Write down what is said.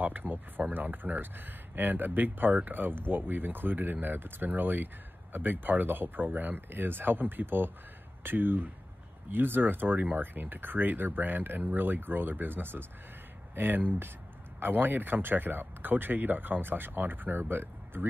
Optimal Performing Entrepreneurs. And a big part of what we've included in there that's been really a big part of the whole program is helping people to use their authority marketing to create their brand and really grow their businesses. And I want you to come check it out, coachhagey.com/entrepreneur. But the